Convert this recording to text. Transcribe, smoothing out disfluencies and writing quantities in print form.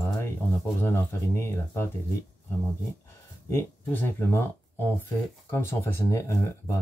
On n'a pas besoin d'enfariner, la pâte elle est vraiment bien. Et tout simplement, on fait comme si on façonnait un bâton.